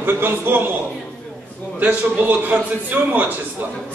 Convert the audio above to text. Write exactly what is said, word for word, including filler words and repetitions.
Виконкому те, що було двадцять сьомого числа.